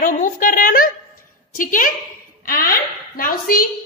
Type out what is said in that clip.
Move कर रहा है ना, ठीक है। And now see.